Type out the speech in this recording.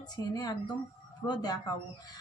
ছেনে একদম পুরো দেখাবো।